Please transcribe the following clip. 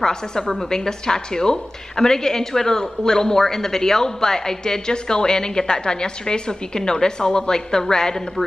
Process of removing this tattoo. I'm gonna get into it a little more in the video, but I did just go in and get that done yesterday. So if you can notice all of like the red and the